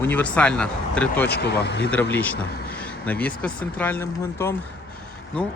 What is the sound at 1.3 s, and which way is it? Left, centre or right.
Speech, left.